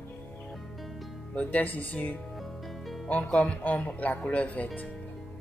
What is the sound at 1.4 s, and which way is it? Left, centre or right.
Speech, left.